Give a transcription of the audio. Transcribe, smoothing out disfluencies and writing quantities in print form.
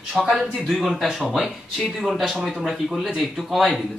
সকালের যে 2 ঘন্টা সময়, সেই 2 ঘন্টা সময় তোমরা কি করলে যে একটু কমাই দিলে।